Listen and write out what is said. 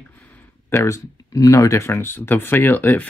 There is no difference. The feel, it